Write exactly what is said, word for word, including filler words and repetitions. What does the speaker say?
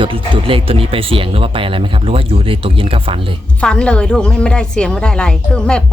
จุดจุดเลขตัวนี้ไปเสี่ยงหรือว่าไปอะไรไหมครับหรือว่าอยู่ในตกเย็นก็ฝันเลย ฝันเลยลูกไม่ไม่ได้เสียงไม่ได้อะไร คือแม่